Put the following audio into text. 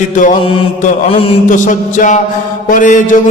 অনন্ত শয্যা পরে।